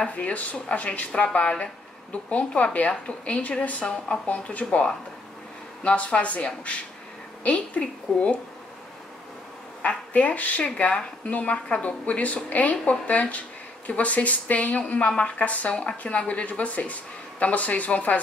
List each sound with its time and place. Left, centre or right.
0.0 s speech: left
9.8 s speech: left